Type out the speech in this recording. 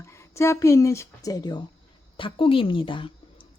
제 앞에 있는 식재료 닭고기입니다.